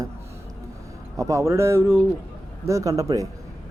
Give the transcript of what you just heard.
അപ്പോൾ അവരുടെ ഒരു ഇത് കണ്ടപ്പോഴേ.